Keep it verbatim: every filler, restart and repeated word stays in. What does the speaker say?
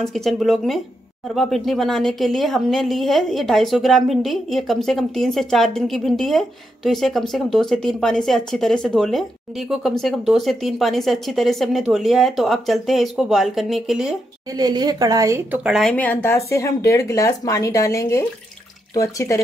Kitchen blog में। भरवा भिंडी बनाने के लिए हमने ली है ये ढाई सौ ग्राम भिंडी। ये कम से कम तीन से चार दिन की भिंडी है, तो इसे कम से कम दो से तीन पानी से अच्छी तरह से धो लें। भिंडी को कम से कम दो से तीन पानी से अच्छी तरह से हमने धो लिया है। तो अब चलते हैं इसको बॉयल करने के लिए। ये ले ली है कढ़ाई, तो कढ़ाई में अंदाज से हम डेढ़ गिलास पानी डालेंगे तो अच्छी तरह।